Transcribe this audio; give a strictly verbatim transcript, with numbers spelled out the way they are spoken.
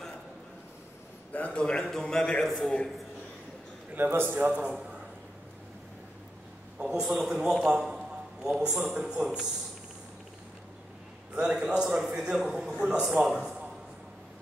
لأنهم عندهم ما بيعرفوا إلا بس جهات ربنا وبوصلة الوطن وبوصلة القدس. ذلك الأسرى اللي في أيديكم هم كل أسرانا.